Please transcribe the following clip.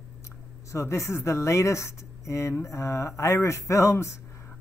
So this is the latest in Irish films.